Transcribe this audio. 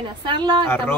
Hacerlo.